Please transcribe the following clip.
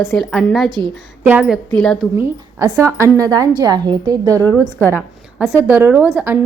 असेल अन्नाची, त्या व्यक्तीला तुम्ही असं अन्नदान जे आहे ते दररोज करा. असं दररोज अन्न.